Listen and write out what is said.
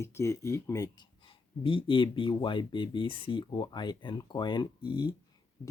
K E make, B A B Y baby, C O I N coin, E.